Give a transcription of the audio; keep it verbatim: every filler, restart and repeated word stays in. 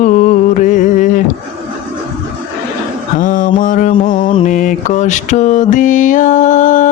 রে, আমার মনে কষ্ট দিয়া।